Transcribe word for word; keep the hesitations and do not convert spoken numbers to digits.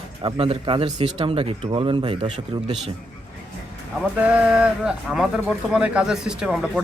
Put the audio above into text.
আপনাদের কাজের সিস্টেমটা কি একটু বলবেন ভাই দর্শকের উদ্দেশ্যে? আমাদের আমাদের বর্তমানে কাজের সিস্টেম আমরা।